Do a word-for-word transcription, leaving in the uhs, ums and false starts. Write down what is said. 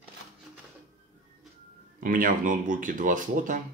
У меня в ноутбуке два слота.